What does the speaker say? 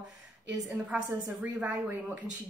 is in the process of reevaluating what can she